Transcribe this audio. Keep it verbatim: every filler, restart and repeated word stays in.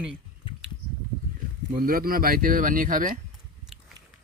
বন্ধুরা, তোমরা বাড়িতে বানিয়ে খাবে।